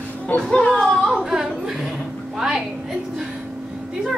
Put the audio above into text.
Why? These are